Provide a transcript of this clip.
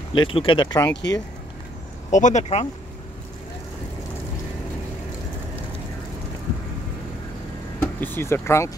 Let's look at the trunk here. Open the trunk. This is the trunk.